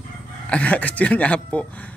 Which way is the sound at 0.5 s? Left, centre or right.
Centre.